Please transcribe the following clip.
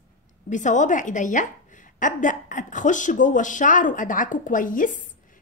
بصوابع ايديا ابدا أخش جوه الشعر وادعكه كويس.